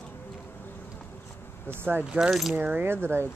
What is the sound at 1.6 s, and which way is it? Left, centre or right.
Speech, right.